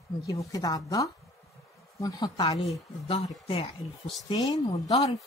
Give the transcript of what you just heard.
نجيبه كده على الظهر ونحط عليه الظهر بتاع الفستان والظهر.